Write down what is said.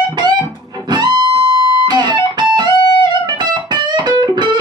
(no speech)